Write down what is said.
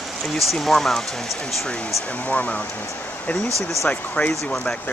And you see more mountains and trees and more mountains. And then you see this like crazy one back there.